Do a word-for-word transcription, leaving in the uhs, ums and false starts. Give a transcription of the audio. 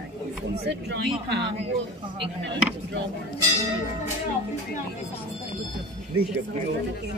Sir drawing, हाँ, वो एक मिनट ड्रॉ। नहीं, जब भी।